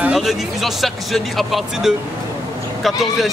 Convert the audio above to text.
La rediffusion chaque jeudi à partir de 14h.